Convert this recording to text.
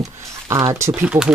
to people who